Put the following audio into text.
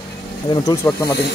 அதே மாதிரி tools box தான் பார்த்தீங்க.